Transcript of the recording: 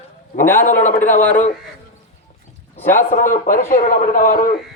జ్ఞానులు అనబడిన వారు, శాస్త్రులు పరిశీలన అనబడిన వారు.